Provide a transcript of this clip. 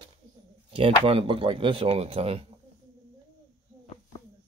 Can't find a book like this all the time.